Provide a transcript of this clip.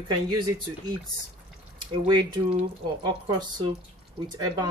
You can use it to eat ewedu or okra soup with eba.